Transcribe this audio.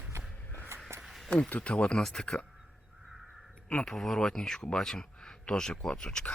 І тут от у нас така на поворотничку бачимо теж коцочка.